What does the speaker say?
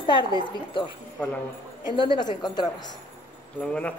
Tardes, Víctor. Hola. ¿En dónde nos encontramos? Hola, buenas.